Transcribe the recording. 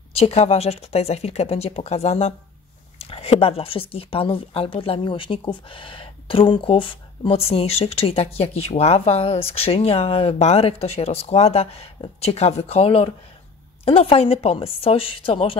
Ciekawa rzecz tutaj za chwilkę będzie pokazana, chyba dla wszystkich panów albo dla miłośników trunków mocniejszych, czyli taki jakiś ława, skrzynia, barek, to się rozkłada, ciekawy kolor. No fajny pomysł, coś, co można